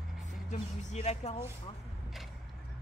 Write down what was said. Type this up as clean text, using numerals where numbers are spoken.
De me bousiller la carreau, hein.